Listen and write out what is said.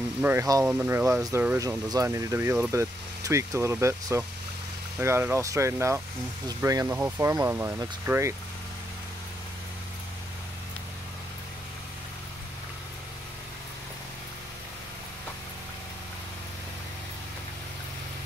Murray Holloman realized their original design needed to be a little bit tweaked a little bit, so I got it all straightened out and just bringing the whole farm online. Looks great.